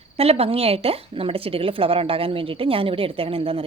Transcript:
നല്ല ഭംഗിയായിട്ട് നമ്മുടെ ചെടികൾ ഫ്ലവർ ഉണ്ടാകാൻ വേണ്ടിയിട്ട് ഞാനിവിടെ എടുത്തേക്കണത് എന്താണെന്ന്.